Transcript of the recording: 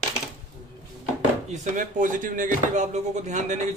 इसमें positive negative आप लोगों को ध्यान देने की।